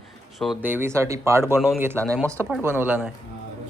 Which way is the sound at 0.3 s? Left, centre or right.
Centre.